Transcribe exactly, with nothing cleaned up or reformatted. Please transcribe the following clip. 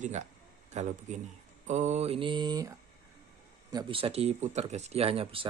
Enggak kalau begini. Oh, ini nggak bisa diputar guys, dia hanya bisa.